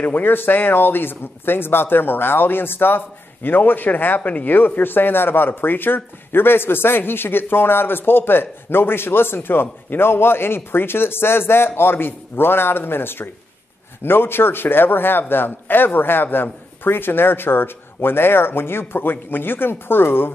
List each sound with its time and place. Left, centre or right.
0.0 s speech: left